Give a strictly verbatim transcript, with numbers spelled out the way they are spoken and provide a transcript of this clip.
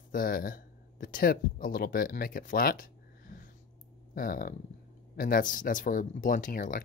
the, the tip a little bit and make it flat. Um, and that's, that's where blunting your electrode.